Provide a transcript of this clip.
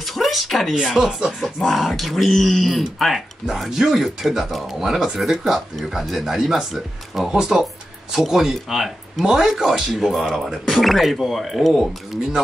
それしかねえやん。そうそうそう。マーキグリーン。はい。何を言ってんだと、お前なんか連れてくかっていう感じでなります。そうするとそこに前川慎吾が現れる。プレイボーイ。おお、みんな。